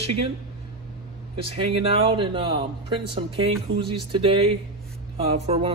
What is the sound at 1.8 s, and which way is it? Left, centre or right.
Speech, centre.